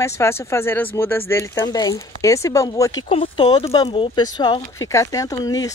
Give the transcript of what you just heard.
Mais fácil fazer as mudas dele também. Esse bambu aqui, como todo bambu, pessoal, fica atento nisso.